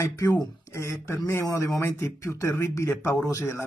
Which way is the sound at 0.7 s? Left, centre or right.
Left.